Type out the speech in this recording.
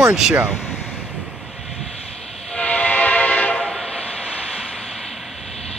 Horn Show.